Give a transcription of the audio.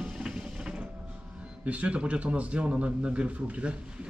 И все это будет у нас сделано на грейпфруте, да?